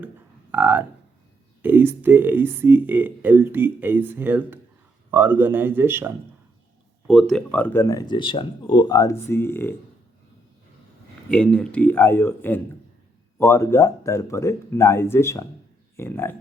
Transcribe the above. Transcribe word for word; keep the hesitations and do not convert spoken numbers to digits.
R এইচতে H E A L T H health organization, ওতে organization O R G A N A T I O N orga, তারপরে নাইজেশন N I.